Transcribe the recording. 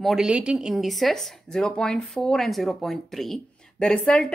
Modulating indices 0.4 and 0.3. The resultant